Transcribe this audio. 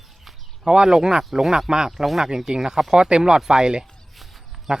เพราะว่าลงหนักลงหนักมากลงหนักจริงๆนะครับ เพราะเต็มหลอดไฟเลย นะ